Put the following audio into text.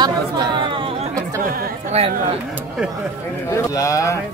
Keren. Lah.